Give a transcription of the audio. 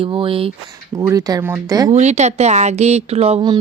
দিব এই গুঁড়িটার মধ্যে। গুঁড়িটাতে আগে একটু লবণ।